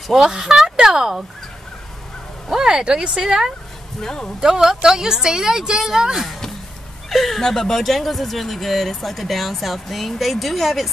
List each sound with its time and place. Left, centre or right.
0.1 s a woman's voice: centre
2.7 s a woman's voice: right
4.0 s speech: centre
4.4 s a woman's voice: centre
7.1 s speech: centre